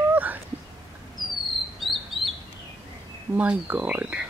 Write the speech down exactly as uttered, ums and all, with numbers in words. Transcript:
My God.